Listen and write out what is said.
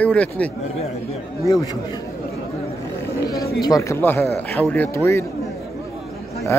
ولا اثنين؟ 102. تبارك الله، حولي طويل.